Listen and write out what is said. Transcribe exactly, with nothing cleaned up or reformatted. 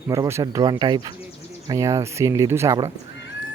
બરાબર છે. Drone type અહીંયા સીન લીધું છે આપણે.